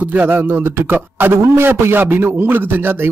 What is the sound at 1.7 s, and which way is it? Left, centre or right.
Speech, right.